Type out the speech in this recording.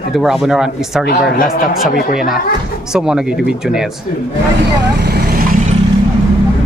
Etu para apuni khan starting para last tak sabi koi na sob manu ke etu bi janai ase.